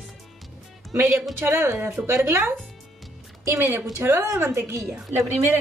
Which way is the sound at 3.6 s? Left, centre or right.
Right.